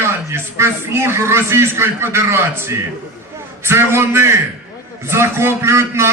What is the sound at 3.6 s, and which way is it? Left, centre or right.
A man's voice, right.